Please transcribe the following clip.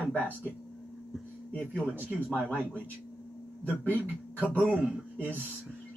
Basket. If you'll excuse my language. The big kaboom is.